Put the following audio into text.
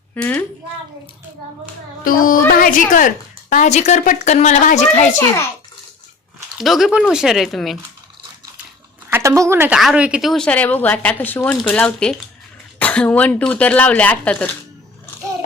हम्म? तू भाजी कर, भाजी कर पटकन, मला भाजी खायची. दोघे पण हुशार आहे तुम्ही. आता बघू नका आरोही किती हुशार आहे बघू आता कशी 1 2 लावते. 1 2 तर लावले आता तर.